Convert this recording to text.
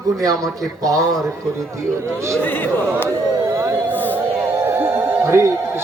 গুণে আমাকে পার করে দিও। হরে।